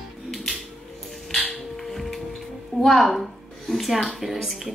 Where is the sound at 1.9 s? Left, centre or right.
Centre.